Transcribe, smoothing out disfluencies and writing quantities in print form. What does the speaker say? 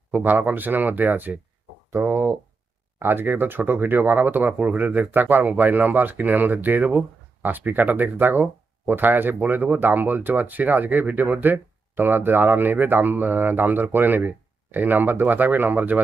খুব ভালো কন্ডিশনের মধ্যে আছে। তো আজকে একটা ছোটো ভিডিও বানাবো, তোমরা পুরো ভিডিও দেখতে থাকো। আর মোবাইল নাম্বার স্ক্রিনের মধ্যে দিয়ে দেবো, আর স্পিকারটা দেখতে থাকো, কোথায় আছে বলে দেবো। দাম বলতে পারছি না আজকে ভিডিওর মধ্যে, তোমরা যারা নেবে দাম দর করে নেবে। এই নাম্বার দেওয়া থাকবে, নাম্বার যোগাযোগ।